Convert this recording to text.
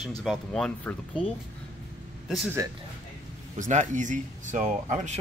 About the one for the pool. This is it. It was not easy, so I'm going to show